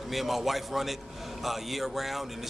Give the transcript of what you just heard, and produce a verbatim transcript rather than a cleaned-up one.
Me and my wife run it uh, year round, and it's